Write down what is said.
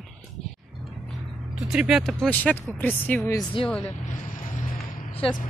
Тут ребята площадку красивую сделали. Сейчас.